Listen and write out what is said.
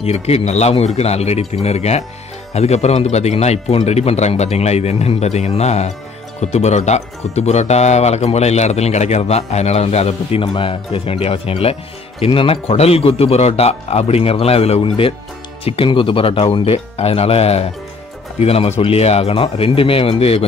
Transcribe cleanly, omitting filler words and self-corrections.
இருக்குது, நல்லாவும் இருக்குது. நான் ஆல்ரெடி தின்னுருக்கேன். அதுக்கப்புறம் வந்து பார்த்திங்கன்னா இப்போ ஒன்று ரெடி பண்ணுறாங்க பார்த்தீங்களா. இது என்னென்னு பார்த்தீங்கன்னா கொத்து பரோட்டா. கொத்து பரோட்டா வழக்கம் போல் எல்லா இடத்துலையும் கிடைக்கிறது தான். அதனால் வந்து அதை பற்றி நம்ம பேச வேண்டிய அவசியம் இல்லை. என்னென்னா குடல் கொத்து பரோட்டா அப்படிங்கிறதெல்லாம் இதில் உண்டு, சிக்கன் கொத்து பரோட்டா உண்டு. அதனால் இதை நம்ம சொல்லியே ஆகணும். ரெண்டுமே வந்து